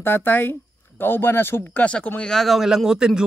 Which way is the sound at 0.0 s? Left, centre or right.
Left.